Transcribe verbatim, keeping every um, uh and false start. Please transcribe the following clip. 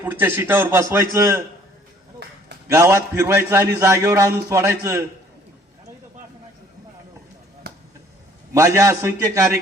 पुढच्या सीटावर बसवायचं, गावात फिरवायचं आणि जागेवर आणून सोडायचं. माझ्या असंख्य कार्य.